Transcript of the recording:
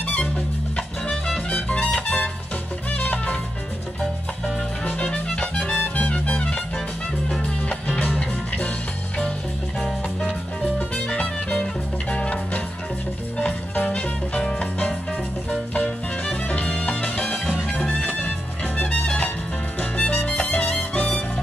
(no speech)